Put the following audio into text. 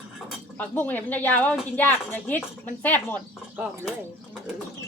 ผักบุ้งเนี่ยมันยาวๆว่ามันกินยากอย่าคิดมันแซ่บหมด กรอบด้วย